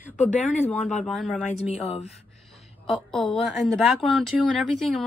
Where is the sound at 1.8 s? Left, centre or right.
Left.